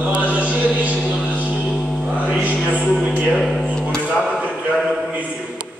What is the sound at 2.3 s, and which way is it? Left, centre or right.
Speech, right.